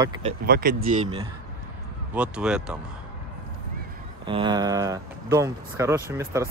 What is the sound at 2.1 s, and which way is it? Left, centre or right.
Speech, centre.